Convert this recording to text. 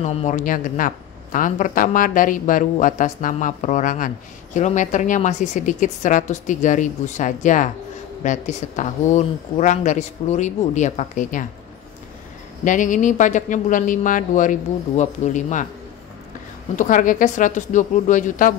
Nomornya genap. Tangan pertama dari baru atas nama perorangan. Kilometernya masih sedikit, 103.000 saja. Berarti setahun kurang dari 10.000 dia pakainya. Dan yang ini pajaknya bulan 5 2025. Untuk harga cash 122 juta.